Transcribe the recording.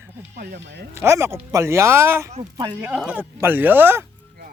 Makupalya ma eh. Ay, makupalya. Kupalya. Makupalya.